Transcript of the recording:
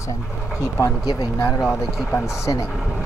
Keep on giving. Not at all. They keep on sinning.